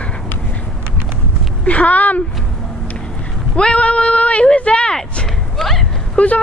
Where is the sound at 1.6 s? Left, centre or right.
Left.